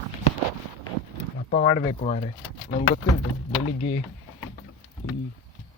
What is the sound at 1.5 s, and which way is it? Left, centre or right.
Speech, centre.